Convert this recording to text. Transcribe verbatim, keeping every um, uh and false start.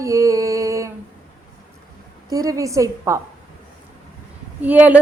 திருவிசைப்பா. எழு.